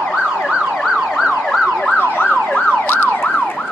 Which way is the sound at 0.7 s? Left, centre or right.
Centre.